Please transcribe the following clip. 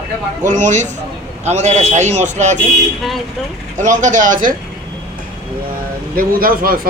গোলমরিচ, আমাদের একটা শাহি মশলা আছে। হ্যাঁ, একদম। লঙ্কা দেওয়া আছে, লেবু দাও।